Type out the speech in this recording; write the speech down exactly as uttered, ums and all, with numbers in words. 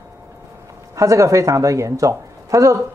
他这个非常的严重，他说。